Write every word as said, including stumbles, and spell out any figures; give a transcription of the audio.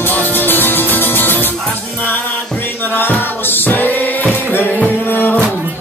Last night I dreamed that I was sailing on.